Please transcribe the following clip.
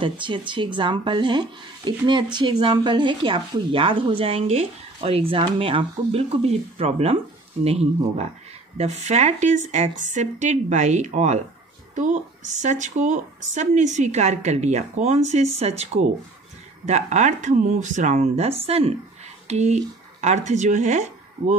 अच्छे अच्छे एग्जाम्पल हैं, इतने अच्छे एग्जाम्पल हैं कि आपको याद हो जाएंगे और एग्ज़ाम में आपको बिल्कुल भी प्रॉब्लम नहीं होगा। The fact is accepted by all, तो सच को सबने स्वीकार कर लिया। कौन से सच को? The earth moves round the sun, कि अर्थ जो है वो।